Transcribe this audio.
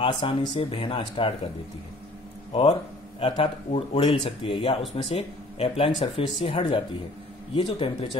आसानी से बहना स्टार्ट कर देती है और अर्थात उड़ेल सकती है या उसमें से अप्लाइंग सरफेस से हट जाती है। ये जो टेम्परेचर।